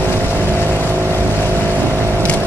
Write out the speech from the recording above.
(no speech)